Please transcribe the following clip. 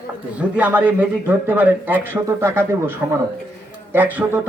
যদি আমার এই ম্যাজিক ধরতে পারেন 100 টাকা দেবো সমারোহ, 100।